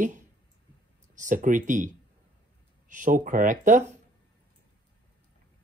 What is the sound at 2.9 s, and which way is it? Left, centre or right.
Speech, right.